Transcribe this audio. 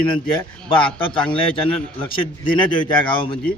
विनंती आहे बा आता चांगल्या याच्यानं लक्ष देण्यात यावे त्या गावामध्ये.